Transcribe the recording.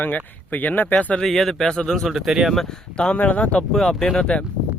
இப்போ என்ன பேசுறது ஏது பேசுறதுன்னு சொல்லிட்டு தெரியாமல் தான் மேலே தான் தப்பு அப்படின்றத.